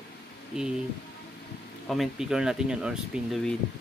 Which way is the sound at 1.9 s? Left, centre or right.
Centre.